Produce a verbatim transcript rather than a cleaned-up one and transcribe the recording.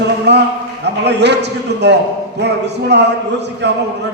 நம்மளாம் யோசிச்சுக்கிட்டு இருந்தோம். தோழர் விஸ்வநாதன் யோசிக்காம உடனே.